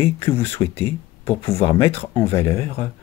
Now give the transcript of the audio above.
Que vous souhaitez pour pouvoir mettre en valeur.